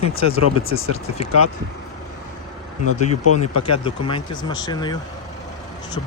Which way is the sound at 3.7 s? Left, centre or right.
Centre.